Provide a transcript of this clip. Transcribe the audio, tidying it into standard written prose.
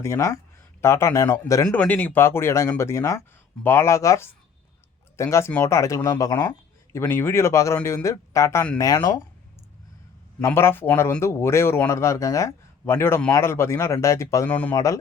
பார்த்தீங்கன்னா டாடா நேனோ. இந்த ரெண்டு வண்டி நீங்கள் பார்க்கக்கூடிய இடம் எங்கன்னு பார்த்தீங்கன்னா பாலா கார்ஸ், தென்காசி மாவட்டம் அடைக்கலம் தான் பார்க்கணும். இப்போ நீங்கள் வீடியோவில் பார்க்குற வண்டி வந்து Tata nano. Number of owner வந்து ஒரே ஒரு ஓனர் தான் இருக்காங்க. வண்டியோட மாடல் பார்த்தீங்கன்னா 2011 மாடல்.